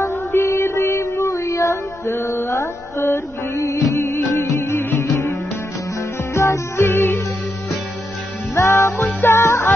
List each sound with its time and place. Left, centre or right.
0.0 s music: left
1.3 s music: left
6.3 s music: left
8.5 s music: left
9.0 s music: left